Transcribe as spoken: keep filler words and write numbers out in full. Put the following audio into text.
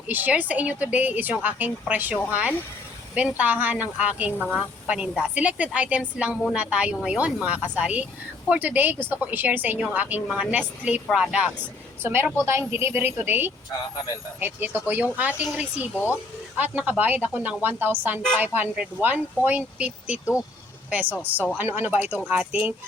I-share sa inyo today is yung aking presyohan, bentahan ng aking mga paninda. Selected items lang muna tayo ngayon, mga kasari. For today, gusto kong i-share sa inyo ang aking mga Nestle products. So meron po tayong delivery today. Ah, Camel. At ito po yung ating resibo at nakabayad ako ng one thousand five hundred one point five two pesos. So ano-ano ba itong ating